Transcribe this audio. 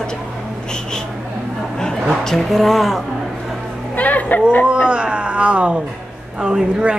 Look, check it out. Wow. I don't even